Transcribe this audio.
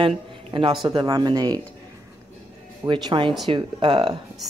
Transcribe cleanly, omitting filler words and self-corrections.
And also the laminate. We're trying to